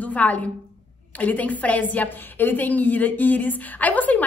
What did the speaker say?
Do Vale. Ele tem frésia, ele tem íris. Aí você